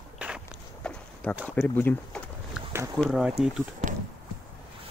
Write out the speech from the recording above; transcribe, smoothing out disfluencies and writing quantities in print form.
Так, теперь будем аккуратней тут.